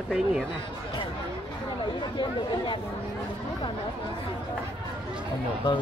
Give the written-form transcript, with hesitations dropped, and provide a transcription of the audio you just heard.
Ý nghĩa này. Không được.